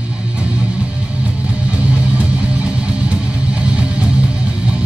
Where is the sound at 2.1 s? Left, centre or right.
Right.